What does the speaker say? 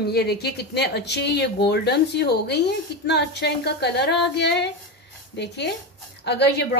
ये देखिए कितने अच्छे ये गोल्डन सी हो गई हैं, कितना अच्छा इनका कलर आ गया है। देखिए अगर ये।